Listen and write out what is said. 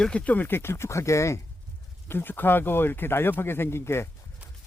이렇게 좀 이렇게 길쭉하고 이렇게 날렵하게 생긴 게.